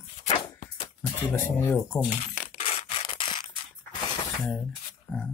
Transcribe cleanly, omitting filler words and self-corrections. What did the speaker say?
Un estilo así medio cómic. Chévere. Ah.